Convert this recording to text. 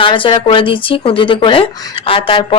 নাড়াচাড়া করে দিচ্ছি খুন্তিতে করে। আর তারপর।